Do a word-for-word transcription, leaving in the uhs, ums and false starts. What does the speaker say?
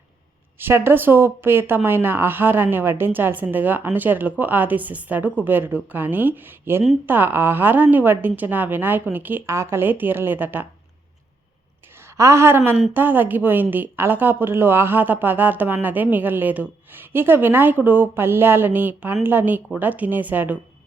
షడ్రసోపేతమైన ఆహారాన్ని వడ్డించాల్సిందిగా అనుచరులకు ఆదేశిస్తాడు కుబేరుడు. కానీ ఎంత ఆహారాన్ని వడ్డించినా వినాయకునికి ఆకలే తీరలేదట. ఆహారమంతా తగ్గిపోయింది. అలకాపురిలో ఆహార పదార్థం అన్నదే మిగల్లేదు. ఇక వినాయకుడు పల్యాలని పండ్లని కూడా తినేశాడు.